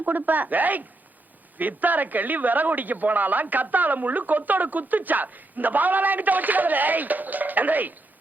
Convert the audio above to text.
கொடுப்பேன். ஏய், வித்தார கள்ளி விறகுடிக்க போனாலாம் கத்தாழ முள்ளு கொத்தோட குத்துச்சா. இந்த பாவலாம் என்கிட்ட வச்சுக்காத. ஏய், எந்திரி.